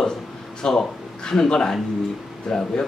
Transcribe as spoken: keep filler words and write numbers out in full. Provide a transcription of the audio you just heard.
하는 건 아니더라고요.